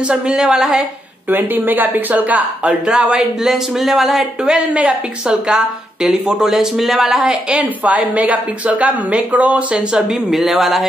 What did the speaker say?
मिलने वाला है, 20 मेगापिक्सल का ultra wide lens मिलने वाला है, 12 मेगापिक्सल का टेलीफोटो लेंस मिलने वाला है एंड 5 मेगापिक्सल का मैक्रो सेंसर भी मिलने वाला है।